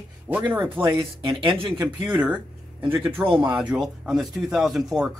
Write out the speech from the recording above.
We're going to replace an engine computer, engine control module on this 2004